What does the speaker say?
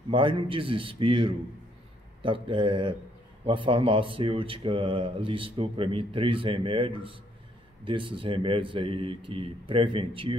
Mas no desespero, a farmacêutica listou para mim três remédios, desses remédios aí que preventivos.